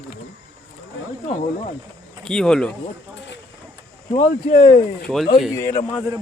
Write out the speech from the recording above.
কি হলো? চলছে। চলছে।